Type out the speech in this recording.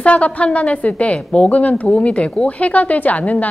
의사가 판단했을 때 먹으면 도움이 되고 해가 되지 않는다는.